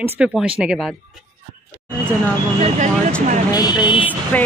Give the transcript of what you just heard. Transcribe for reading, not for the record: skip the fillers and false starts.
पे पहुंचने के बाद। जनाब हम लोग पहुंच चुके हैं ट्रेन पे।